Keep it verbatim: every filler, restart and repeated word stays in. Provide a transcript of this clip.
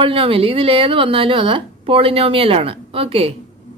Polynomial. ഇതിലേത് വന്നാലും അത് പോളിനോമിയലാണ്. ഓക്കെ.